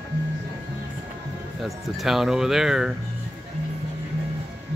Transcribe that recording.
That's the town over there.